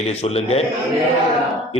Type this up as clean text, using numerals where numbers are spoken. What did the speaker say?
சொல்லுங்க.